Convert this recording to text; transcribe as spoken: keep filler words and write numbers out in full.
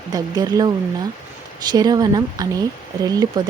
దగ్గరలో ఉన్న శరవణం అనే రెల్లు పొద.